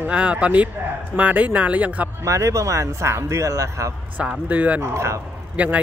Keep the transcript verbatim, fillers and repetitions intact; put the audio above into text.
อ่าตอนนี้มาได้นานแล้วยังครับ มาได้ประมาณ สาม เดือนแล้วครับ สาม เดือน ครับ ยังไง